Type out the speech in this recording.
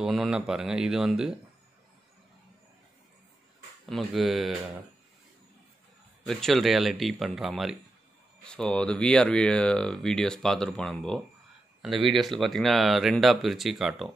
ஒன்று ஒன்றா பாருங்கள். இது வந்து நமக்கு விர்ச்சுவல் ரியாலிட்டி பண்ணுற மாதிரி. ஸோ அது விஆர் வீடியோஸ் பார்த்துருப்போம் நம்ம. அந்த வீடியோஸில் பார்த்திங்கன்னா ரெண்டாக பிரித்து காட்டும்.